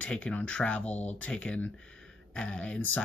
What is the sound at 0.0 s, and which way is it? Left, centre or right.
Speech, centre.